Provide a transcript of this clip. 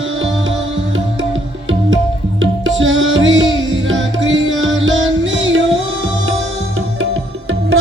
శరీర క్రియలన్నీయు.